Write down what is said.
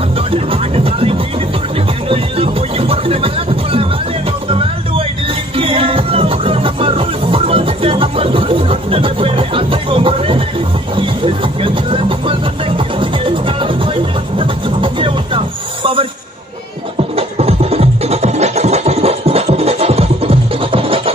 Power.